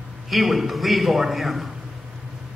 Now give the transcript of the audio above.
He would believe on him.